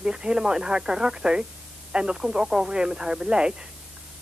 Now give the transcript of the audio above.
Ligt helemaal in haar karakter en dat komt ook overeen met haar beleid.